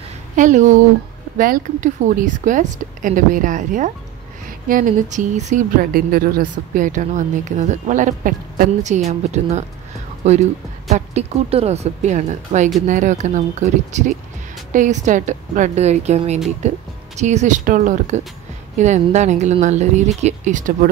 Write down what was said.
Hello, welcome to Foodies Quest. എന്റെ പേര് ആര്യ. ഞാനിന്ന് ചീസി ബ്രെഡിന്റെ ഒരു റെസിപ്പി ആയിട്ടാണ് വന്നേക്കുന്നത്. വളരെ പെട്ടെന്ന് ചെയ്യാൻ പറ്റുന്ന ഒരു തട്ടിക്കൂട്ട് റെസിപ്പിയാണ്. വൈകുന്നേരമൊക്കെ നമുക്കൊരു ഇച്ചിരി ടേസ്റ്റായിട്ട് ബ്രെഡ് കഴിക്കാൻ വേണ്ടിയിട്ട് ചീസ് ഇഷ്ടമുള്ളവർക്ക് ഇതെന്താണെങ്കിലും നല്ല രീതിക്ക് ഇഷ്ടപ്പെടും.